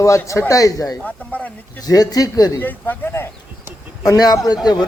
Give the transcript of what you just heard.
દવા છટાઈ જાય, જેથી કરી અને આપણે તે.